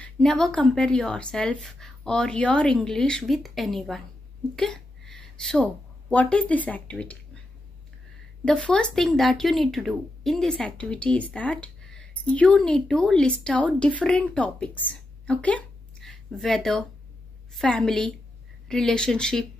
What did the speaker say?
Never compare yourself or your English with anyone. Okay, so what is this activity? The first thing that you need to do in this activity is that you need to list out different topics. Okay, weather, family, relationship.